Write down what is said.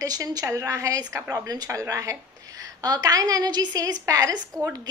चल रहा है, इसका प्रॉब्लम चल रहा है। Kind Energy says Paris court.